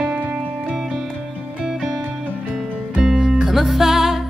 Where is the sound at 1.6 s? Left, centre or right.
Centre.